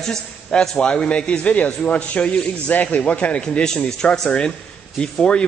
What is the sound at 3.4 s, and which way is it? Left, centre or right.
Speech, centre.